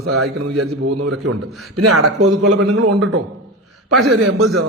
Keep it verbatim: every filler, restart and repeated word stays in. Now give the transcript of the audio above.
സഹായിക്കണം എന്ന് വിചാരിച്ച് പോകുന്നവരൊക്കെ ഉണ്ട്. പിന്നെ അടക്കം ഒതുക്കമുള്ള പെണ്ണുങ്ങളും ഉണ്ട് കേട്ടോ. പക്ഷേ ഒരു എൺപത് ശതമാനം.